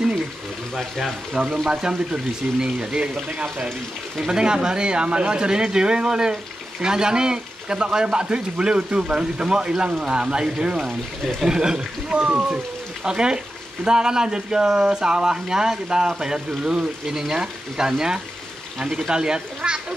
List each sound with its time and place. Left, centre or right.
0.7 s speech: centre
1.7 s a man's voice: centre